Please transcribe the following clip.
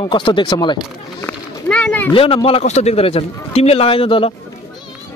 कस्तो देख्छ मलाई? ल्याउ न, मलाई कस्तो देख्दो रहेछ? तिमीले लगाइदिउ त ल।